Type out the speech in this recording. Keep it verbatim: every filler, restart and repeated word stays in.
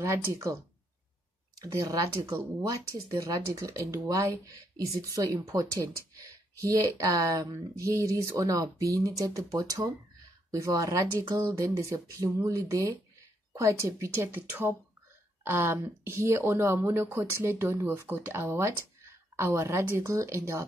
Radicle. The radicle. What is the radicle and why is it so important? Here, um, here it is on our bean. It's at the bottom with our radicle. Then there's a plumule there, quite a bit at the top. Um, here on our monocotyledon, we've got our what? Our radicle and our